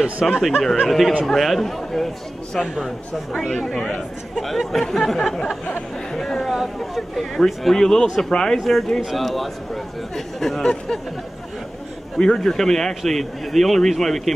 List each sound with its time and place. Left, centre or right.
0.0 s speech: centre
0.8 s speech: centre
3.3 s speech: centre
12.2 s speech: centre